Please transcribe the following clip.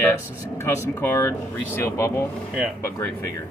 Yes, it's a custom card, reseal bubble. Yeah. But great figure.